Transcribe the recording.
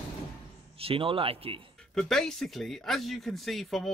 She no likey. But basically, as you can see from